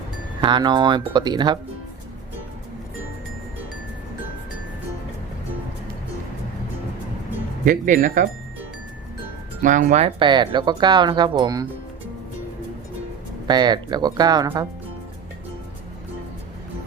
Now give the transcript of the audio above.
ฮานอยปกตินะครับ เลขเด่นนะครับ วางไว้8แล้วก็9นะครับผม8แล้วก็9นะครับ